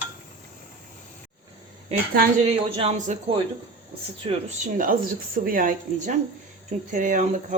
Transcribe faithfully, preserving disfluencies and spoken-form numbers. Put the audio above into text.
Evet, tencereyi ocağımıza koyduk. Isıtıyoruz. Şimdi azıcık sıvı yağ ekleyeceğim. Çünkü tereyağında